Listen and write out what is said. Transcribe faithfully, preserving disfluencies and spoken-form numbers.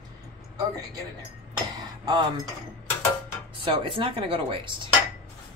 Okay, get in there. Um, so it's not gonna go to waste.